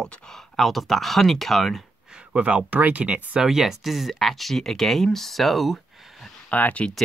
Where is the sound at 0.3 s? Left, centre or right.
Centre.